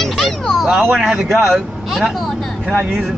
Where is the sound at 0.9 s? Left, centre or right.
Centre.